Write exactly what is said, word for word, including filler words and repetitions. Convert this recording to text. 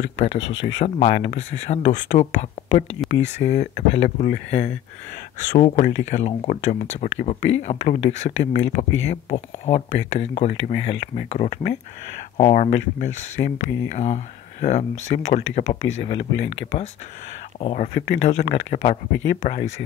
Pet Association. My name is Nishan. दोस्तों, Baghpat U P से available है सो क्वालिटी का long coat German shepherd की पपी। आप लोग देख सकते हैं मेल पपी है, बहुत बेहतरीन क्वालिटी में, हेल्थ में, ग्रोथ में, और male female same भी सेम क्वालिटी का पपीज़ अवेलेबल है इनके पास। और फिफ्टीन थाउजेंड करके पर पपी की प्राइस है।